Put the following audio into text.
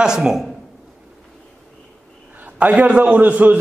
Emasmi? Agarda uni so'zi.